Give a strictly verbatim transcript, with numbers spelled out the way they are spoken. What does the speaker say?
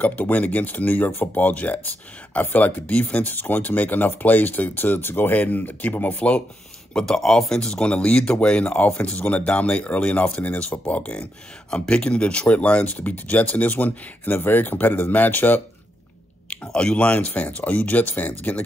Up the win against the New York Football Jets. I feel like the defense is going to make enough plays to, to, to go ahead and keep them afloat, but the offense is going to lead the way, and the offense is going to dominate early and often in this football game. I'm picking the Detroit Lions to beat the Jets in this one in a very competitive matchup. Are you Lions fans? Are you Jets fans? Get in the